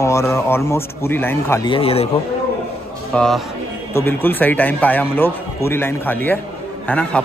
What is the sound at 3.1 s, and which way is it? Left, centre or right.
A man's voice, centre.